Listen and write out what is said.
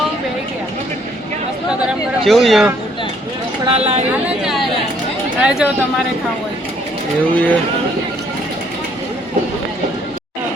મસ્ત ગરમ ગરમ. કેવું છે? ઢોકળા લાવી. ખાઈ જાઓ, તમારે ખાવું હોય. એવું છે.